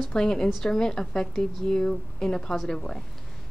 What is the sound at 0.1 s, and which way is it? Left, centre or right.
A woman's voice, centre.